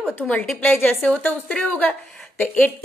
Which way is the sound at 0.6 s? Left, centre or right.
Left.